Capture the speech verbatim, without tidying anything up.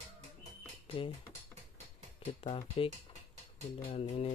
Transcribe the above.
Oke, kita fix. Kemudian ini.